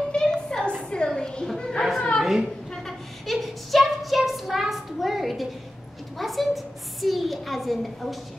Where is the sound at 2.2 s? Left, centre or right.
Centre.